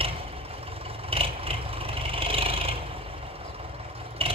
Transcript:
(no speech)